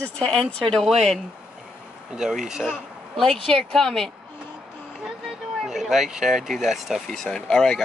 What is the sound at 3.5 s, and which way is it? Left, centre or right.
Speech, centre.